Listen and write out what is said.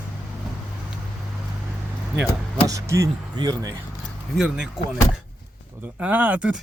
Ні, наш кінь вірний. Вірний коник. А, тут.